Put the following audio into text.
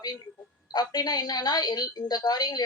அப்படின்னு இருக்கும். அப்படின்னா என்னன்னா இந்த காரியங்கள்.